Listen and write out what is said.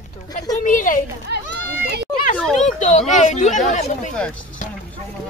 Kom hierheen. Ja, Snoop Dogg. Nee, doe even zonder tekst. Zonder.